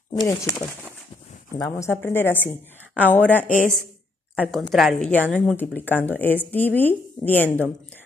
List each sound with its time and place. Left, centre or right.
0.2 s speech: centre